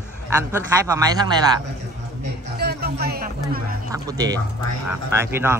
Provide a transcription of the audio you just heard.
อันเพิ่นขายผ้าไหมทางไหนล่ะ เดินตรงไป ทางปุเต ไปพี่น้อง